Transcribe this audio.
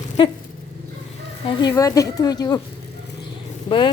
Happy birthday to you. ເບິ່